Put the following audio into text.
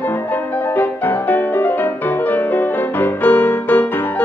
(no speech)